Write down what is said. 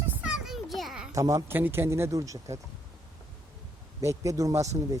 Salıncağı. Tamam, kendi kendine duracak hadi. Bekle, durmasını bekle.